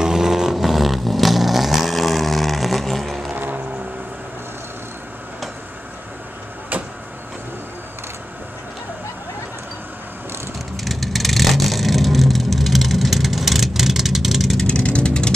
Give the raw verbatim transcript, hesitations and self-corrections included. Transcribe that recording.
(no speech)